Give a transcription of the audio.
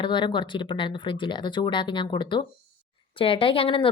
തോരൻ കുറച്ചിരിപ്പുണ്ടായിരുന്നു ഫ്രിഡ്ജിൽ, അത് ചൂടാക്കി ഞാൻ കൊടുത്തു. ചേട്ടായിക്ക് അങ്ങനെ.